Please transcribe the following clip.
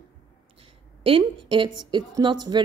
In it, it's not very.